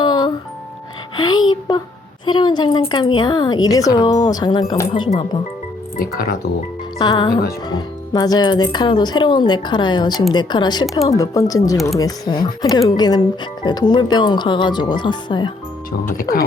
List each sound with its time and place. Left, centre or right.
0.0 s music: centre
1.1 s a woman's voice: centre
6.0 s speech: left
7.0 s a woman's voice: centre
15.9 s speech: left